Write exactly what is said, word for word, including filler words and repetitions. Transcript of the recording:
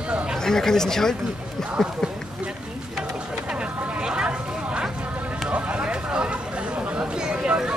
Länger kann ich es nicht halten.